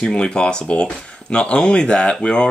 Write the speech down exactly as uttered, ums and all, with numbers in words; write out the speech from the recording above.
Humanly possible. Not only that, we are